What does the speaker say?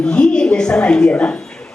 ಈ ವ್ಯಸನ ಇದೆಯಲ್ಲ.